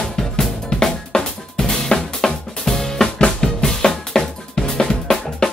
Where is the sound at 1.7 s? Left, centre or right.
Centre.